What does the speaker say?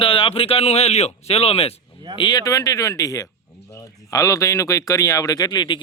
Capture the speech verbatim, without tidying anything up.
આફ્રિકાનું હે, લ્યો, સેલો મેચ. એ twenty twenty છે. હાલો, તો એનું કંઈક કરીએ આપણે. કેટલી ટિકિટ?